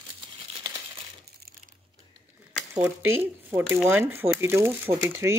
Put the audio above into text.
40, 41, 42, 43,